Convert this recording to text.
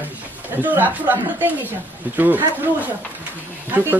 이쪽으로 앞으로 당기셔. 이쪽. 다 들어오셔. 이쪽.